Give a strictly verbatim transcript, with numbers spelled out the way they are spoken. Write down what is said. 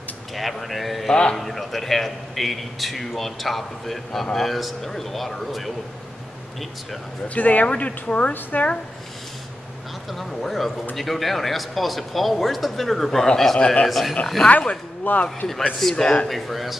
Cabernet, Ah. you know, that had eighty-two on top of it and Uh-huh. this, and there was a lot of really old, neat stuff. Do they That's wild. ever do tours there? Not that I'm aware of, but when you go down, ask Paul. Say, Paul, where's the vinegar barn these days? I would love to He might scold see that. me for asking.